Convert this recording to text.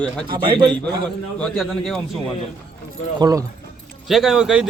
સાચી છે નહીં, બરોબર? તો અત્યારે તને કહેવામાં શું વાંધો? ખોલો. જે કાંઈ હોય કહી દે.